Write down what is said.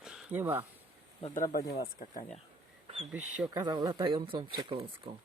Nie ma. Na draba nie ma skakania. Żebyś się okazał latającą przekąską.